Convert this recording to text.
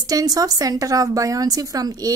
Distance of center of buoyancy from A